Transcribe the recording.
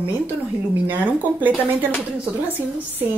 Momento nos iluminaron completamente a nosotros, nosotros haciendo.